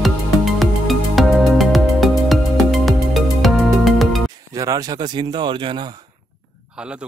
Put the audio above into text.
जरार शाह का सीन था और जो है ना हालत हो।